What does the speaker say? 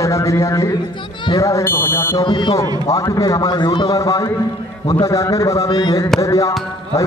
बिरयानी 13/1/2024 को आ चुके हैं हमारे यूट्यूबर भाई, उनका जानकारी बता देंगे। भैया।